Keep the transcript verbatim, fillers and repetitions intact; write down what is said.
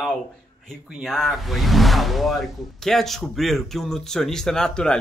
Rico em água, hipocalórico. Quer descobrir o que um nutricionista naturalista